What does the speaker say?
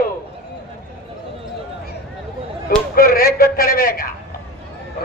తుక్కు రేగుట్టడమేగా.